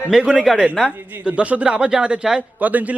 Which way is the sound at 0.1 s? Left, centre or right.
Centre.